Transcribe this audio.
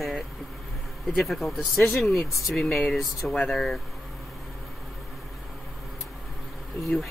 The difficult decision needs to be made as to whether you